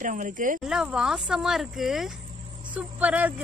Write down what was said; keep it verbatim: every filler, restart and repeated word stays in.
உங்களுக்கு நல்லா வாசமா இருக்கு, சூப்பரா இருக்கு.